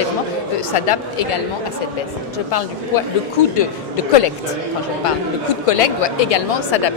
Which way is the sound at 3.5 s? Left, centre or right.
Left.